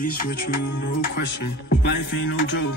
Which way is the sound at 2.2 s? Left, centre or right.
Left.